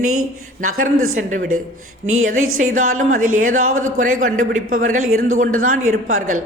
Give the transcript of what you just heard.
நீ நகர்ந்து சென்றுவிடு. நீ எதை செய்தாலும் அதில் ஏதாவது குறை கண்டுபிடிப்பவர்கள் இருந்து கொண்டுதான் இருப்பார்கள்.